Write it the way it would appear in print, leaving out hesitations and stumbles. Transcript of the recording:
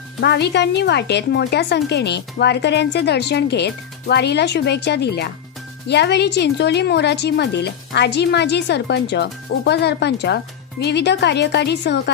भाविकांनी वाटेत मोठ्या संख्येने वारकऱ्यांचे दर्शन घेत वारीला शुभेच्छा दिल्या. यावेळी चिंचोली मोराचीमधील आजी माजी सरपंच, उपसरपंच, विविध कार्यकारी सहकारी.